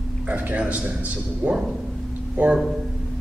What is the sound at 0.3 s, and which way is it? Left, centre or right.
A man's voice, right.